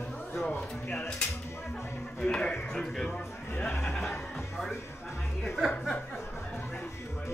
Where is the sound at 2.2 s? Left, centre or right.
Centre.